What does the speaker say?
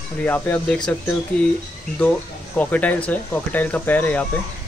और यहाँ पे आप देख सकते हो कि दो कॉकेटाइल्स है, कॉकेटाइल का पैर है यहाँ पे।